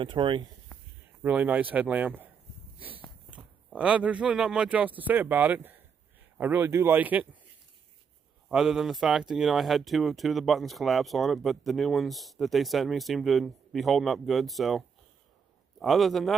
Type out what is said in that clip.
Annitori, really nice headlamp. There's really not much else to say about it. I really do like it. Other than the fact that, you know, I had two of the buttons collapse on it, but the new ones that they sent me seem to be holding up good. So, other than that,